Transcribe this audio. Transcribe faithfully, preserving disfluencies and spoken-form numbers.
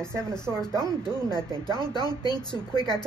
Seven of Swords, don't do nothing. Don't, don't think too quick. I